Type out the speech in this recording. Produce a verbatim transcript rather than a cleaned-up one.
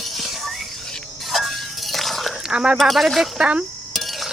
আমার বাবারে দেখতাম।